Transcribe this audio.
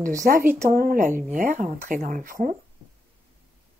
Nous invitons la lumière à entrer dans le front.